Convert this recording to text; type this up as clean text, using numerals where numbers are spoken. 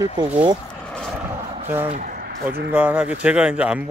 거고, 그냥 어중간하게 제가 이제 안.